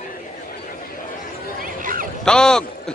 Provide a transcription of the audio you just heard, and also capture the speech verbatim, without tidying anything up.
Dog.